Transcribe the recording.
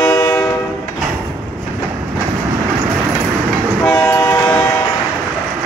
(no speech)